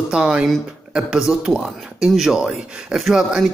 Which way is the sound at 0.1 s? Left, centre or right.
Centre.